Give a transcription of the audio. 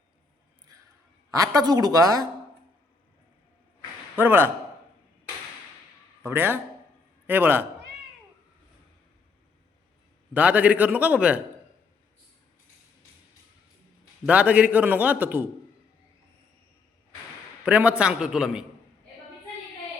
आत्ताच उघडू का? बरं बाळा, बाबड्या, ए बाळा, दादागिरी करू नका बाब्या, दादागिरी करू नका आता तू. प्रेमात सांगतोय तुला मी.